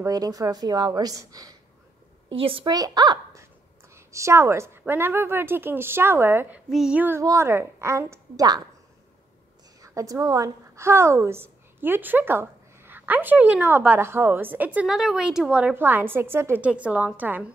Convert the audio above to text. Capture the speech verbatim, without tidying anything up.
Waiting for a few hours. You spray up. Showers. Whenever we're taking a shower, we use water and down. Let's move on. Hose. You trickle. I'm sure you know about a hose. It's another way to water plants, except it takes a long time.